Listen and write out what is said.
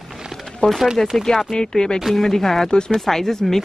और सर जैसे कि आपने ट्रे पैकिंग में दिखाया तो इसमें साइजेस मिक्स।